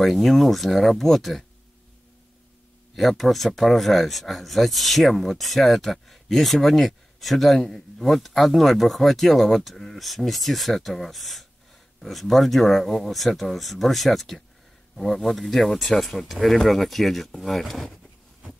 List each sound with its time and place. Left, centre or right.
0.0 s speech: centre
3.0 s speech: centre